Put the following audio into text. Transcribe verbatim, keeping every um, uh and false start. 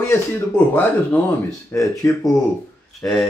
Conhecido por vários nomes, é, tipo é,